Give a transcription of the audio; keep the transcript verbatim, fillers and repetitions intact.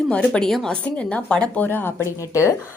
மறுபடியும் அசிங்கம் தான் பட போற அப்படின்னுட்டு.